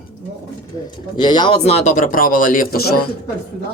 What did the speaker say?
Ну, ви. Я от знаю добре правила ліфту, що. Тепер сюди.